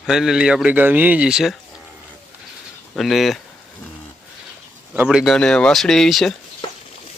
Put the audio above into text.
Finally આપણી ગા વીજી છે અને આપણી ગાને વાસળી એવી છે.